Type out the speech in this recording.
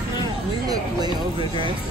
We look way overdressed.